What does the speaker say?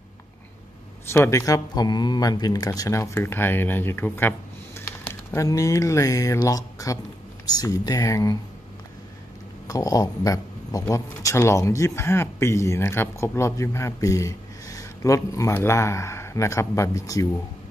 สวัสดีครับ ผมมันพินกับ Channel ฟิลไทยใน YouTube ครับ อันนี้เลล็อกครับ สีแดง เขาออกแบบบอกว่าฉลอง 25 ปีนะครับ ครบรอบ 25 ปี รสมาล่านะครับ บาร์บีคิว